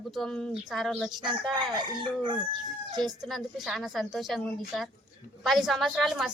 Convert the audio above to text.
ప్రభుత్వం సార్ వాళ్ళు వచ్చినాక ఇల్లు చేస్తున్నందుకు చాలా సంతోషంగా ఉంది సార్. 10 సంవత్సరాలు మా.